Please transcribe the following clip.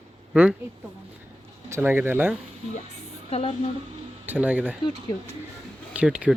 ಹ್ಞೂ. ಇದು ತಗೊಂಡು. ಚೆನ್ನಾಗಿದೆ ಅಲ್ಲ? ಎಸ್, ಕಲರ್ ನೋಡು. ಚೆನ್ನಾಗಿದೆ. Cute cute. Cute cute.